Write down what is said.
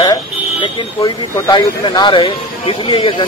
है, लेकिन कोई भी कोताही उसमें ना रहे, इसलिए ये।